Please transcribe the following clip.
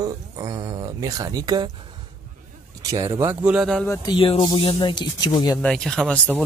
Mexanika, 2 airbag bo'ladi albatta, yevro bo'lgandan keyin, 2 bo'lgandan keyin hammasida.